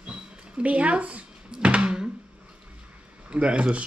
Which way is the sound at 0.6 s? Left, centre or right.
Right.